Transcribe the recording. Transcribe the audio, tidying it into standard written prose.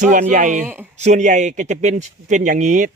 ส่วนใหญ่ก็จะเป็นอย่างนี้